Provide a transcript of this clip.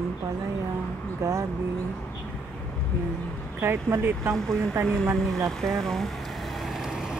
Palaya, gabi. Yan. Kahit maliit lang po yung taniman nila, pero